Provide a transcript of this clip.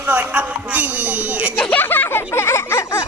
หน่อยอ่ะ ยี